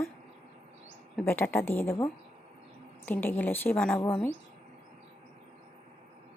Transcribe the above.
ব্যাটারটা দিয়ে দেবো। তিনটে গ্লাসেই বানাবো আমি।